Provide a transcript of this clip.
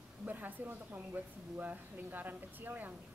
Berhasil untuk membuat sebuah lingkaran kecil yang